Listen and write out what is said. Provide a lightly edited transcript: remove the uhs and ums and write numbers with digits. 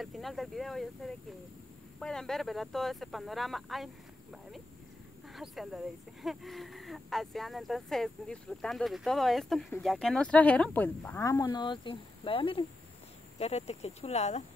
Al final del video yo sé de que pueden ver, ¿verdad? Todo ese panorama. Ay, vaya, mira. Así anda Daisy. Así anda, entonces disfrutando de todo esto. Ya que nos trajeron, pues vámonos. Y vaya, miren, qué rete, qué chulada.